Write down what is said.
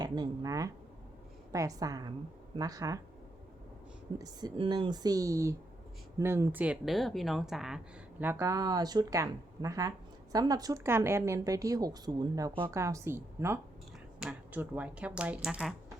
81 นะ 83 นะคะ 14 17 เด้อพี่น้องจ๋าแล้วก็ชุดกันนะคะสำหรับชุดกันแอดเน้นไปที่ 60 แล้วก็ 94 เนาะ มาจุดไว้แคปไว้นะคะ